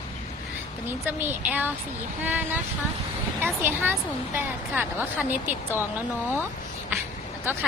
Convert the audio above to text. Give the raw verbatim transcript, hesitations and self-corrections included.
ตัวนี้จะมี แอล สี่สิบห้า นะคะ แอล สี่ห้าศูนย์แปด ค่ะ แต่ว่าคันนี้ติดจองแล้วเนาะอ่ะแล้วก็คัน